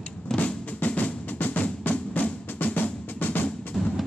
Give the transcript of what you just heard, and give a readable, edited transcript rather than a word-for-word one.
(no speech)